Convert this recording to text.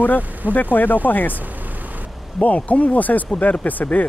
No decorrer da ocorrência. Bom, como vocês puderam perceber,